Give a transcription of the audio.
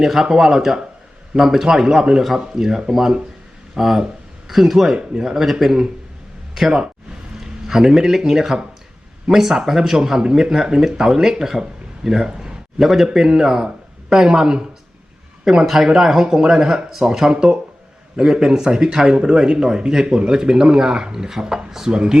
นะครับเพราะว่าเราจะ นำไปทอดอีกรอบนึงนะครับนี่นะประมาณ ครึ่งถ้วยนี่นะแล้วก็จะเป็น แครอท หั่นเป็นเม็ดเล็กๆนี้นะครับ ไม่สับนะท่านผู้ชมหั่นเป็นเม็ดนะฮะเป็นเม็ดเต๋าเล็กๆนะครับนี่นะฮะแล้วก็จะเป็น แป้งมันไทยก็ได้ฮ่องกงก็ได้นะฮะ2 ช้อนโต๊ะแล้วก็จะเป็นใส่พริกไทยลงไปด้วยนิดหน่อยพริกไทยป่นแล้วก็จะเป็นน้ำมันงานี่นะครับส่วนที่